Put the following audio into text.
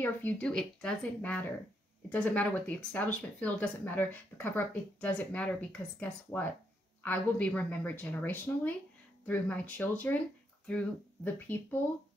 Or if you do, it doesn't matter. It doesn't matter what the establishment feel, it doesn't matter the cover up, it doesn't matter, because guess what? I will be remembered generationally through my children, through the people.